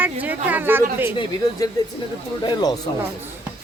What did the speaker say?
যেটা লাগবে। ভিডিও যেটা দেখছি না, পুরোটাই লস আমাদের।